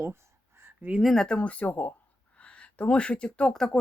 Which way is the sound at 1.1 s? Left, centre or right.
Centre.